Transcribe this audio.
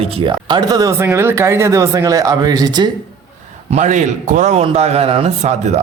അടുത്ത ദിവസങ്ങളിൽ കഴിഞ്ഞ ദിവസങ്ങളെ അപേക്ഷിച്ച് മഴയിൽ കുറവുണ്ടാകാനാണ് സാധ്യത.